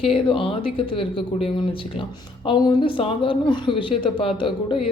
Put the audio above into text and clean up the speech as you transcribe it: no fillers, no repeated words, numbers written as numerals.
கேது ஆதிக்கத்தில் இருக்கக்கூடியவங்கன்னு வச்சுக்கலாம். அவங்க வந்து சாதாரண ஒரு விஷயத்தை பார்த்தா கூட.